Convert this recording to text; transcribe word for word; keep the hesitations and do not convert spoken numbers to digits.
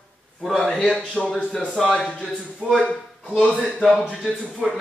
Foot on the hip, shoulders to the side, jiu-jitsu foot. Close it, double jiu-jitsu foot.